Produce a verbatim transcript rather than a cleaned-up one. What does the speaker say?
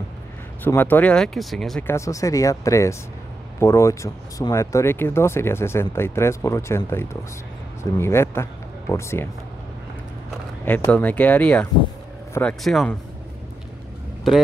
Sumatoria de x en ese caso sería tres por ocho. Sumatoria de equis dos sería sesenta y tres por ochenta y dos. Ese es mi beta por cien. Entonces me quedaría fracción tres.